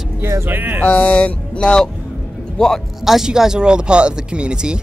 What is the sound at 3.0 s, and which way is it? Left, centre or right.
Speech, centre.